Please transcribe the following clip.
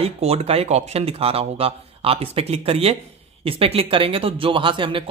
Code का एक option दिखा रहा होगा, आप इस पर क्लिक करिए। इस पर क्लिक करेंगे तो जो वहां से हमने